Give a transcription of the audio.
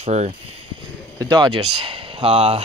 For the Dodgers.